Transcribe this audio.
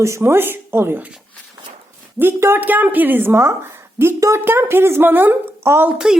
Oluşmuş oluyor. Dikdörtgen prizma. Dikdörtgen prizmanın 6